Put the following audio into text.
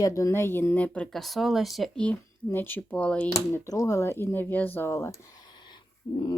Я до неї не прикасалася і не чіпала її, не трогала і не в'язала.